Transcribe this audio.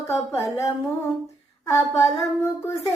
ఒక ఫలము, ఆ ఫలముకు.